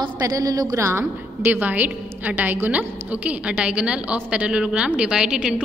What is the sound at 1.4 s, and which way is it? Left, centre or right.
A woman's voice, right.